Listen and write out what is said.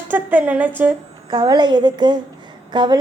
கஷ்டத்தை நினச்சி கவலை எதுக்கு? கவலை.